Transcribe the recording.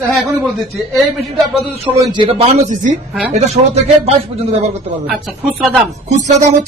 হ্যাঁ, এখনই বলে দিচ্ছি। এই মেশিনটা আপনাদের 16 ইঞ্চি, এটা 52 সিসি, এটা 16 থেকে 22 পর্যন্ত ব্যবহার করতে পারবেন। আচ্ছা, খুচরা দাম? খুচরা দাম হচ্ছে।